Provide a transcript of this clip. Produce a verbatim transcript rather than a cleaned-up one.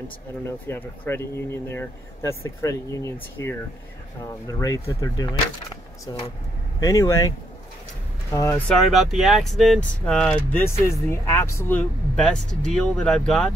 I don't know if you have a credit union there. That's the credit unions here, um, the rate that they're doing. So anyway, uh, sorry about the accident. Uh, this is the absolute best deal that I've got.